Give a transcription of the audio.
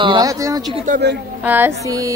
Mira, ya tiene una chiquita, ve. Ah, sí.